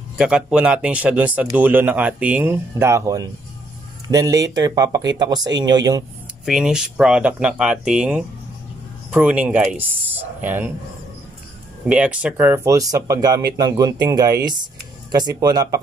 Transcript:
Ka-cut po natin siya dun sa dulo ng ating dahon. Then later, papakita ko sa inyo yung finished product ng ating pruning, guys. Yan. Be extra careful sa paggamit ng gunting, guys, kasi po napaka